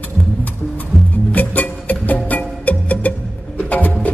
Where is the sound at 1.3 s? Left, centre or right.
Left.